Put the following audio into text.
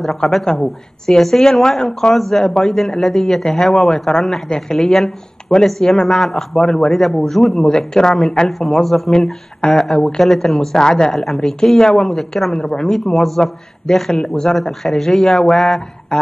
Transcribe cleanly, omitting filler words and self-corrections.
رقبته سياسيا وإنقاذ بايدن الذي يتهاوى ويترنح داخليا، ولا سيما مع الأخبار الواردة بوجود مذكرة من 1000 موظف من وكالة المساعدة الأمريكية ومذكرة من 400 موظف داخل وزارة الخارجية.